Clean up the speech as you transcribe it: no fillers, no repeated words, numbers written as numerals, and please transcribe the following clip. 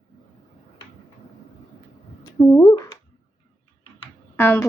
Ama bu.